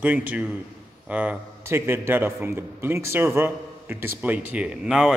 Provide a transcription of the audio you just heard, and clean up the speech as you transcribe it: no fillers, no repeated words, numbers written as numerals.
Going to take that data from the Blynk server to display it here. Now